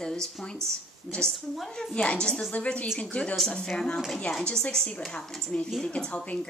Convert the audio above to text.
Those points. That's wonderful. Yeah, and just the liver 3, you can do those a fair amount. But yeah, and just like see what happens. I mean, if you think it's helping,